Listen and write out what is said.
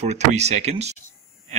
For 3 seconds.